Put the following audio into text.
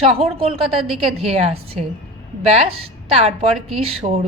শহর কলকাতার দিকে ধেয়ে আসছে। ব্যাস, তারপর কি শোর।